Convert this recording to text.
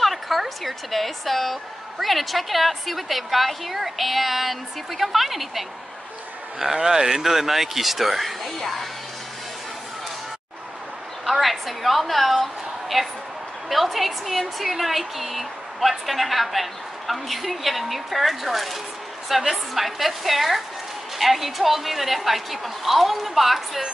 Lot of cars here today, so we're gonna check it out, see what they've got here, and see if we can find anything. All right, into the Nike store. Yeah. All right, so you all know if Bill takes me into Nike, what's gonna happen? I'm gonna get a new pair of Jordans. So this is my fifth pair, and he told me that if I keep them all in the boxes,